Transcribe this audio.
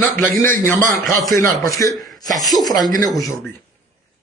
La Guinée ɲama xa fe na, parce que ça souffre en Guinée aujourd'hui.